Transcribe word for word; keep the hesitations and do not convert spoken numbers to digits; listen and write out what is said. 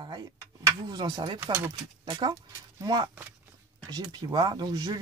Pareil, vous vous en servez pour faire vos plis, d'accord? Moi, j'ai le plioir, donc je